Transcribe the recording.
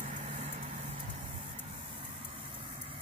(no speech)